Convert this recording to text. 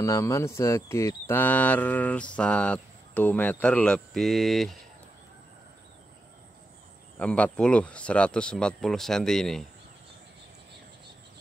Tanaman sekitar 1 meter lebih 40, 140 cm ini.